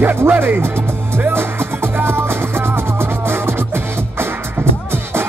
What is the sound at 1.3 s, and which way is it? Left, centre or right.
Music, right.